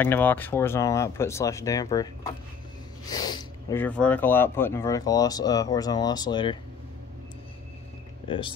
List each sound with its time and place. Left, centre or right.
0.0 s speech: centre
3.1 s speech: centre
8.3 s speech: centre